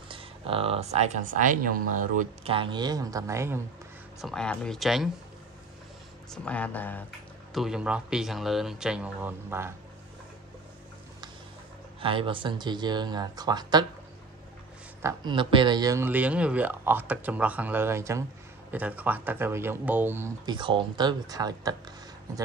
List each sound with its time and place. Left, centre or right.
0.1 s speech: right
4.2 s speech: centre
6.3 s speech: centre
12.0 s speech: right
15.0 s speech: centre